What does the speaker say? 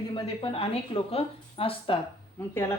मध्ये पण अनेक लोक असतात. मग त्याला.